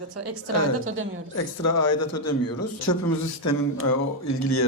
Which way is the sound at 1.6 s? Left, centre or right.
Left.